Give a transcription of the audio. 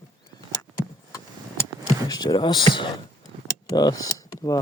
Jeszcze raz. Raz, dwa.